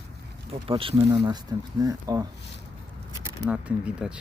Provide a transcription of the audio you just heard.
Popatrzmy na następny. O, na tym widać.